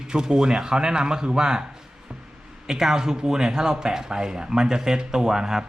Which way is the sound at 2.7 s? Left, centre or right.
Centre.